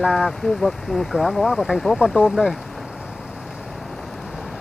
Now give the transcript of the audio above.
Là khu vực cửa ngõ của thành phố Kon Tum đây.